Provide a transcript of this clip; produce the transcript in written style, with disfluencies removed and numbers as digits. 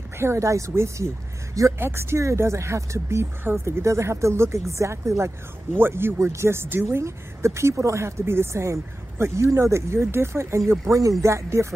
Paradise with you. Your exterior doesn't have to be perfect. It doesn't have to look exactly like what you were just doing. The people don't have to be the same, but you know that you're different and you're bringing that difference.